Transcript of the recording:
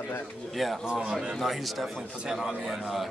Yeah, no, he's definitely put that on me, and